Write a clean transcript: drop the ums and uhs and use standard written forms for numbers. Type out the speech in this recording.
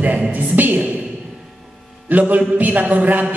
Denti, sbirri! Lo colpiva con rabbia.